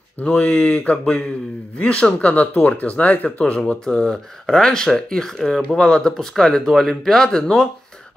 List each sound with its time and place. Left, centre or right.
0.2 s speech: left